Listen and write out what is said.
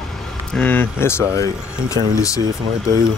It's alright. You can't really see it from right there either.